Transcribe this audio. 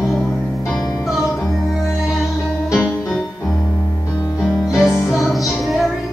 A crown. Yes, I'll cherish.